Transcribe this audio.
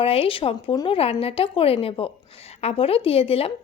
কড়াইয়ে সম্পূর্ণ রান্নাটা করে নেব। আবারও দিয়ে দিলাম।